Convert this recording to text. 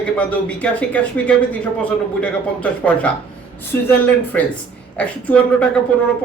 মাধ্যমে বিকাশে ক্যাশ পিকআপে 395 টাকা 50 পয়সা। সুইজারল্যান্ড ফ্রেন্স 154 টাকা 15।